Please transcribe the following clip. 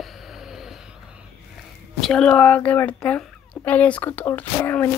चलो आगे बढ़ते हैं, पहले इसको तोड़ते हैं।